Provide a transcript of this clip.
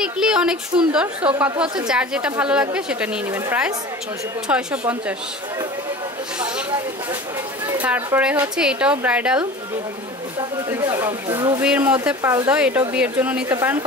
দেখলেই অনেক সুন্দর। সো কথা হচ্ছে যার যেটা ভালো লাগবে সেটা নিয়ে নেবেন। প্রাইস 650। তারপরে হচ্ছে এটাও ব্রাইডাল রুবির মধ্যে পাল দাও, এটাও বিয়ের জন্য নিতে পারেন।